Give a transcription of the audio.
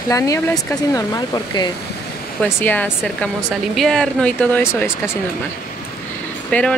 La niebla es casi normal porque pues ya acercamos al invierno y todo eso es casi normal. Pero